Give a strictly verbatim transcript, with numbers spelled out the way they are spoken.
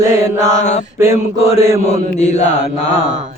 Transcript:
না, প্রেম করে মন দিলা না।